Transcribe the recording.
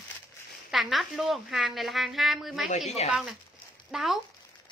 Tặng nốt luôn, hàng này là hàng 20 mấy nghìn một con nè. Đâu?